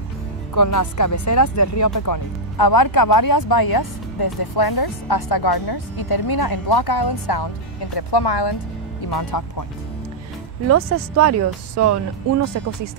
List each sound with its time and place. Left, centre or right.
0.6 s speech: left
9.1 s speech: left
10.7 s speech: right